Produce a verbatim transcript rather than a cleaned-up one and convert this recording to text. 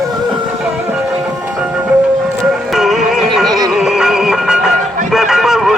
తెప్పవు.